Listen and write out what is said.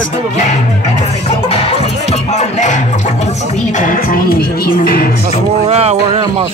It's DJ Tiny in the mix. That's where we're at. We're here in my